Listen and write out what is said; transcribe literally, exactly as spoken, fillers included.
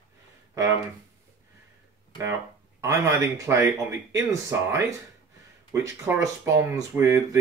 Um, now, I'm adding clay on the inside, which corresponds with